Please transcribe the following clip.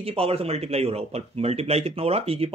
की पावर से मल्टीप्लाई हो रहा है, ऊपर मल्टीप्लाई कितना हो रहा है, पी की।